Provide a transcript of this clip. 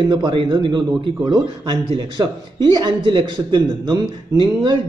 എന്ന് പറയുന്നത് നിങ്ങൾ നോക്കിക്കോളൂ, 5 ലക്ഷം. ഈ 5 ലക്ഷത്തിൽ നിന്നും നിങ്ങൾ